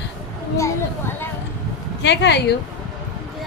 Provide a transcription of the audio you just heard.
क्या खाई हो?